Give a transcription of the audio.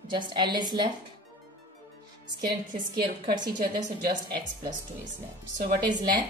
Just L is left. Square and square root cuts each other, so just x plus 2 is left. So what is length?